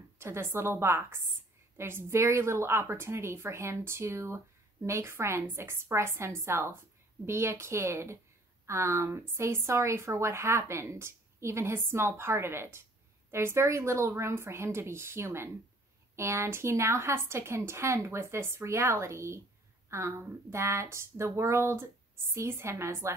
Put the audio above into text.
to this little box. There's very little opportunity for him to make friends, express himself, be a kid, say sorry for what happened, even his small part of it. There's very little room for him to be human. And he now has to contend with this reality that the world sees him as less.